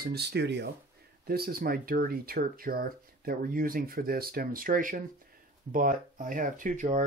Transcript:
In the studio. This is my dirty terp jar that we're using for this demonstration, but I have two jars.